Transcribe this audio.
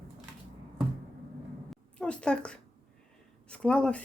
Ось так склала.